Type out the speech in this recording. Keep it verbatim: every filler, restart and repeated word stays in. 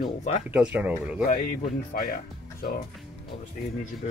Over. It does turn over, does it? But it wouldn't fire. So obviously it needs a bit.